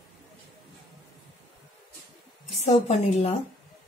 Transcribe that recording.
Serve பண்ணிடலாம்.